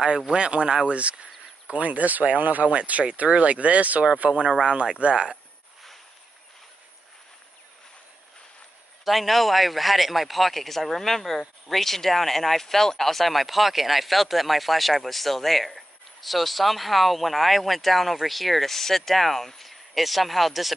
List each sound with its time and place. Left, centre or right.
0.3 s speech: right
4.3 s speech: centre
9.0 s a man's voice: centre